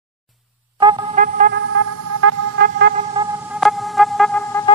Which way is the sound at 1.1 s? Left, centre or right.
Right.